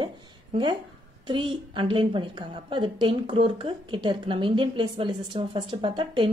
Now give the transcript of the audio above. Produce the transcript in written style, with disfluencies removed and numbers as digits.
இங்கே 3 அண்டர்லைன் பண்ணியிருக்காங்க. அப்போ அது 10 க்ரோருக்கு கிட்ட இருக்கு. நம்ம Indian place value system first பார்த்தா 10.